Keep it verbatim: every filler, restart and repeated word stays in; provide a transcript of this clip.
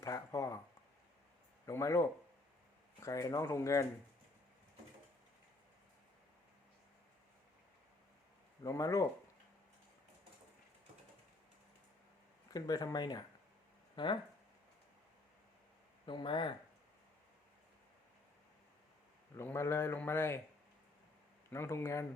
พระพ่อ ลงมาลูก ใครน้องถุงเงิน ลงมาลูก ขึ้นไปทำไมเนี่ย ฮะ ลงมา ลงมาเลย ลงมาเลย น้องถุงเงิน